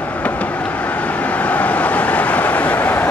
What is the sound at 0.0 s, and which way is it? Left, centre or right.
Vehicle, left.